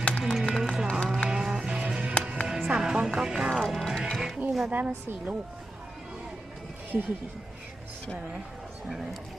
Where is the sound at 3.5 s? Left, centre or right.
Centre.